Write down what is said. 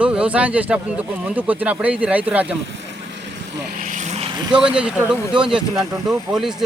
వ్యవసాయం చేసేటప్పుడు ముందుకు వచ్చినప్పుడే ఇది రైతు రాజ్యం. ఉద్యోగం చేసేటోడు ఉద్యోగం చేస్తున్నా అంటుండు, పోలీసు.